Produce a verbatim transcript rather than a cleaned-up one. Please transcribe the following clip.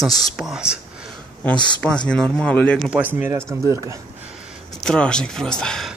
În suspans. Un suspans nenormal, Oleg nu poate să nimerească în dârcă. Strașnic prost.